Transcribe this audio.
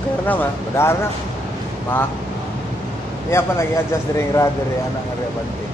Na ma, padar na. Ma. Iya pa nag-adjust diri yung rudder anak nga abante.